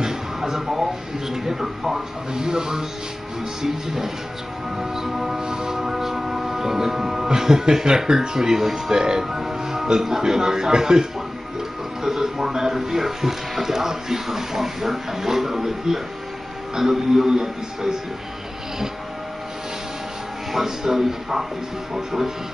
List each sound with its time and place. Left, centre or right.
0.0 s a sound: centre
1.3 s speech: centre
3.6 s speech: centre
4.7 s music: centre
7.2 s speech: centre
8.9 s speech: right
20.5 s speech: centre